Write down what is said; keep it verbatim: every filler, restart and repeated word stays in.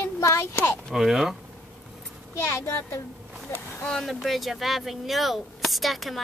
In my head. Oh, yeah? Yeah, I got the, the on the bridge of having no stuck in my.